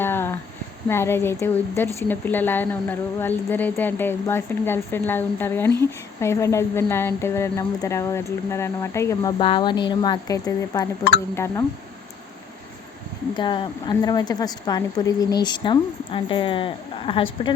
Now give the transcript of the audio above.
Marriage అయితే ఇద్దరు చిన్నపిల్లలాగానే ఉన్నారు. వాళ్ళిద్దరు అయితే అంటే boy friend girl friend లాగా ఉంటారు కానీ wife and husband లాగా అంటే ఎవరైనా నమ్ముతారా? అట్లా ఉన్నారు అనమాట. ఇక మా బావ, నేను, మా అక్క అయితే పానీపూరి తింటున్నాం. ఇంకా అందరం అయితే ఫస్ట్ పానీపూరి తినేసినాం. అంటే హాస్పిటల్.